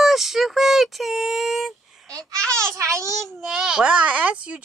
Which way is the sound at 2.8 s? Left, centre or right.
Right.